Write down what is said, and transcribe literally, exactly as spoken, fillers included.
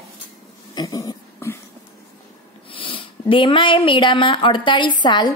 દેમાએ મેળામાં અડતાળીસ સાલ.